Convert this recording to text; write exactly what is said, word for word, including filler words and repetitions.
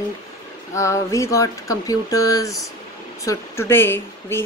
Uh, we got computers. So today we